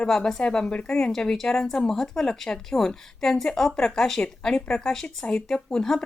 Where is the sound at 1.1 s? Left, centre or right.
Centre.